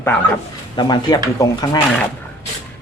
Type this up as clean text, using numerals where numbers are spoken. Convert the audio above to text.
เปล่านะครับ เรามาเทียบดูตรงข้างหน้านะครับ